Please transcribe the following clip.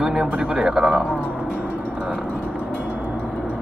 10年ぶりぐらいやからな。うん。